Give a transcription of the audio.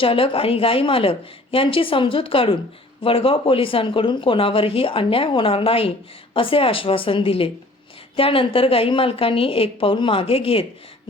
चालक आणि गाई मालक यांची समजूत काढून वडगाव पोलिसांकडून कोणावरही अन्याय होणार नाही असे आश्वासन दिले. त्यानंतर गाई मालकांनी एक पाऊल मागे घेत.